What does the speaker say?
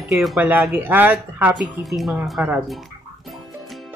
Kayo palagi at happy keeping mga karabi.